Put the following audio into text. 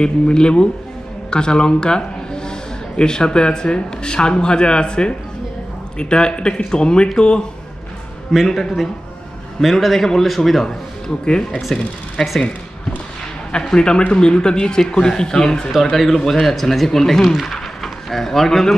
লেবু, কাঁচা লঙ্কা, এর সাথে আছে শাক ভাজা আছে। এটা কি টমেটো? মেনুটা একটু দেখি, মেনুটা দেখে বললে সুবিধা হবে। ওকে, এক সেকেন্ড, এক সেকেন্ড, এক মিনিট, আমরা একটু মেনুটা দিয়ে চেক করি কি কি আছে। তরকারিগুলো বোঝা যাচ্ছে না যে কোনটা কি।